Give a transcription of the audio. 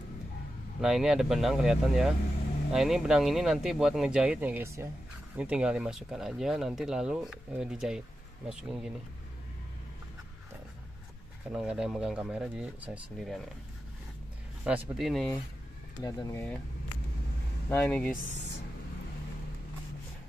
Nah, ini ada benang kelihatan ya. Nah, ini benang ini nanti buat ngejahitnya guys ya. Ini tinggal dimasukkan aja nanti lalu dijahit. Masukin gini. Karena nggak ada yang megang kamera jadi saya sendirian ya. Nah, seperti ini kelihatan kayak. Nah, ini guys.